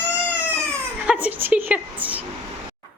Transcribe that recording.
আচ্ছা, ঠিক আছে।